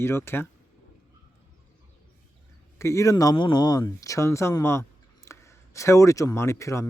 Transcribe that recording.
이렇게. 이런 나무는 천상마 세월이 좀 많이 필요합니다.